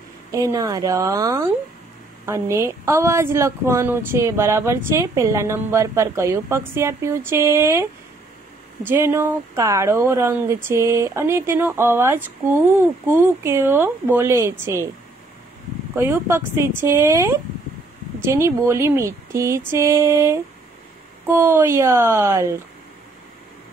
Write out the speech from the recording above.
એના રંગ અને અવાજ લખવાનો છે, બરાબર છે? પહેલા નંબર પર કયું પક્ષી આપ્યું છે? જેનો કાળો રંગ છે અને તેનો અવાજ કૂ કૂ કેવો બોલે છે. કયું પક્ષી છે જેની બોલી મીઠી છે? કોયલ.